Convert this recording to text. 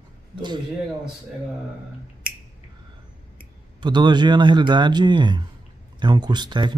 Podologia, ela... Podologia, na realidade, é um curso técnico.